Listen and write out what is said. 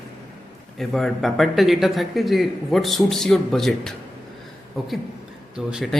এবার ব্যাপারটা যেটা থাকে যে what suits your budget, okay? তো সেটা।